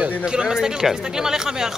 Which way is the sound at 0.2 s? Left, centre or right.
Centre.